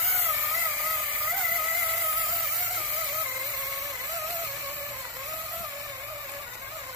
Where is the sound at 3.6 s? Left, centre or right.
Right.